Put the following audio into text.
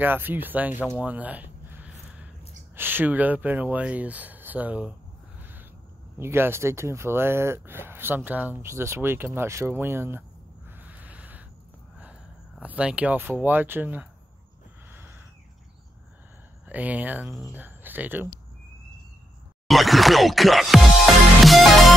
Got a few things I want to shoot up anyways, so you guys stay tuned for that. Sometimes this week, I'm not sure when. I thank y'all for watching, and stay tuned. Like a Hellcat.